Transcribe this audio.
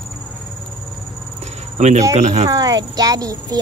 I mean, they're gonna have hard, Daddy.